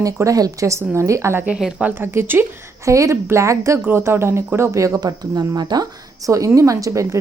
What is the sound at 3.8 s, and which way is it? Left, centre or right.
Speech, right.